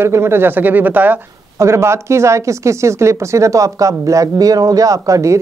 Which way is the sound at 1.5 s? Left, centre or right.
Right.